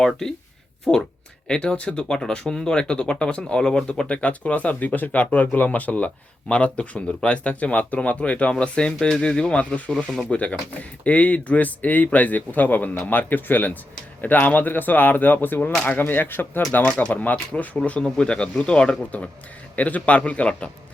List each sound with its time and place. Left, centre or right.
0.9 s speech: centre
1.5 s speech: centre
10.0 s speech: centre
10.3 s speech: left
16.9 s speech: left